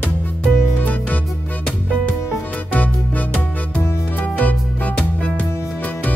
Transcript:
(no speech)